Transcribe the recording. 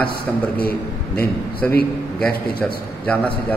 5 सितंबर के दिन सभी गेस्ट टीचर्स ज़्यादा से ज़्यादा।